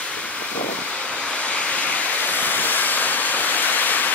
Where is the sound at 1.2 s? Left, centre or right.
Left.